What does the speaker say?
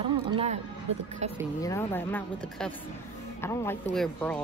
I'm not with the cuffing, you know? Like, I'm not with the cuffs. I don't like to wear bras.